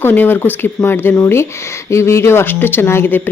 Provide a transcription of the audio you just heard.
ಕೊನೆವರೆಗೂ ಸ್ಕಿಪ್ ಮಾಡಿದೆ ನೋಡಿ, ಈ ವಿಡಿಯೋ ಅಷ್ಟು ಚೆನ್ನಾಗಿದೆ.